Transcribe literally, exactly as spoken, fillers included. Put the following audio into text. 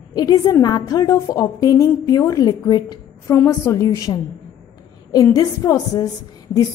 It is a method of obtaining pure liquid from a solution. In this process, the